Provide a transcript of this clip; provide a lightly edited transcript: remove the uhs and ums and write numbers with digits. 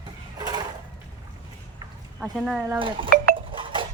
अशा नळ्या लावल्यात.